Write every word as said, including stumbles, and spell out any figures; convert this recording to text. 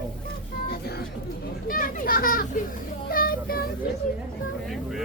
Tata! Tata!